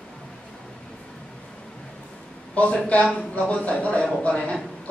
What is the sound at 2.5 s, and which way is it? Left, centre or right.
Speech, left.